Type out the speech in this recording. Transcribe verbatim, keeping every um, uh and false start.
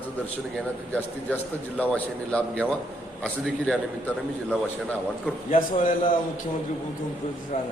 दर्शन घेण्यात जास्तीत जास्त जिल्हावासियांनी लाभ घ्यावा, असं देखील या निमित्तानं मी जिल्हावासियांना आवाहन करतो. या सोहळ्याला मुख्यमंत्री, उपमुख्यमंत्री राहणार.